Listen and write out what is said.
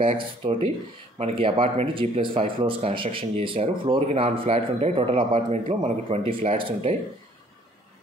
Backs తోటి మనకి apartment G+5 floors construction చేశారు. ఫ్లోర్కి 4 ఫ్లాట్లు ఉంటాయి. టోటల్ అపార్ట్మెంట్లో మనకు 20 ఫ్లాట్స్ ఉంటాయి.